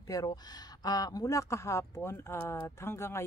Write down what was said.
Pero mula kahapon at hanggang ngayon,